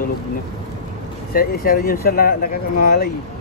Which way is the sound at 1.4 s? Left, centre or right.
Left.